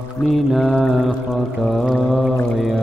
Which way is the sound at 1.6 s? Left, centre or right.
Centre.